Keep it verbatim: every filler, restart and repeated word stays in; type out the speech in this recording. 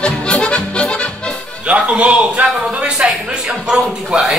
Giacomo! Giacomo, dove sei? Che noi siamo pronti qua, eh?